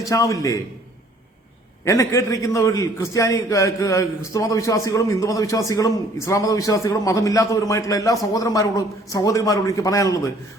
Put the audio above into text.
ചാവില്ലേ? എന്നെ കേട്ടിരിക്കുന്നവരിൽ ക്രിസ്തുമത വിശ്വാസികളും ഹിന്ദുമത വിശ്വാസികളും ഇസ്ലാം മത വിശ്വാസികളും മതമില്ലാത്തവരുമായിട്ടുള്ള എല്ലാ സഹോദരന്മാരോടും സഹോദരിമാരോടും എനിക്ക് പറയാനുള്ളത്,